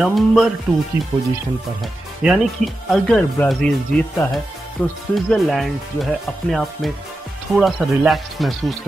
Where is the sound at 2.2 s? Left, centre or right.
Centre.